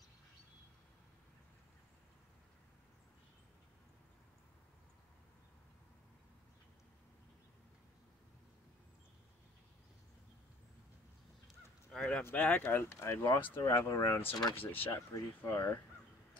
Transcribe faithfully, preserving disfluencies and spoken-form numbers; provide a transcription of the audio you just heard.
Alright, I'm back. I, I lost the rifle round somewhere because it shot pretty far.